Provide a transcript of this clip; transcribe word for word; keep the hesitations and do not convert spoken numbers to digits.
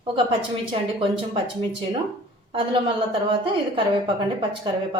ఒక పచ్చిమిర్చి అండి, కొంచెం పచ్చిమిర్చిను. అందులో మళ్ళీ తర్వాత ఇది కరివేపాకు అండి, పచ్చి కరివేపాకు.